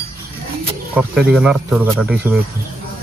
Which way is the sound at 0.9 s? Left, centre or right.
Centre.